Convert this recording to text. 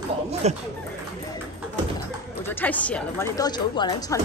我觉得太显了嘛！你到球馆来穿。